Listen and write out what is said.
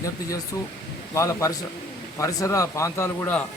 విజ్ఞప్తి చేస్తూ వాళ్ళ పరిసర ప్రాంతాలు కూడా.